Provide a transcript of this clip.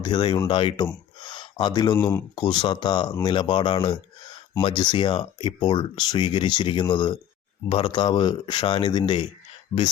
സാധ്യതയുണ്ടായിട്ടും അതിലൊന്നും കൂസാത്ത നിലപാടാണ് മജ്സിയ ഇപ്പോൾ സ്വീകരിച്ചിരിക്കുന്നത്. ഭർത്താവ് ഷാനിദിന്റെ.